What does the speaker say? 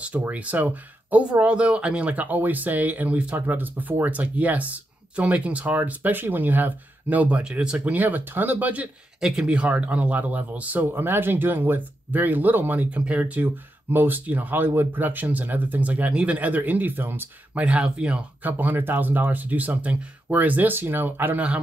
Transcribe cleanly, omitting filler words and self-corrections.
story. So overall, though, I mean, like I always say, and we've talked about this before, it's like, yes, filmmaking's hard, especially when you have no budget. It's like when you have a ton of budget, it can be hard on a lot of levels. So imagine doing with very little money compared to most, Hollywood productions and other things like that. And even other indie films might have, a couple hundred thousand dollars to do something. Whereas this, I don't know how